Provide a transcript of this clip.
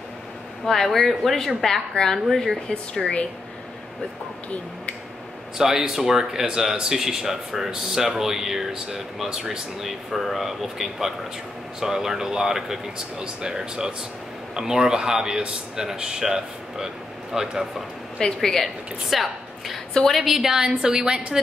Why? What is your background? What is your history with cooking? So I used to work as a sushi chef for several years, and most recently for Wolfgang Puck restaurant. So I learned a lot of cooking skills there. So I'm more of a hobbyist than a chef, but I like to have fun. But it's pretty good. So what have you done? So we went to the